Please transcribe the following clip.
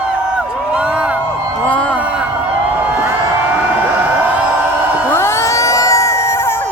와. 와.